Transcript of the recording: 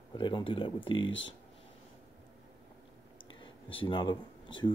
But they don't do that with these. You see now the two